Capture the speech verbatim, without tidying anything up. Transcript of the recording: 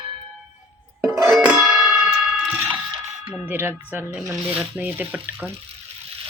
मंदिरात चालले, मंदिरात नाही येते पटकन.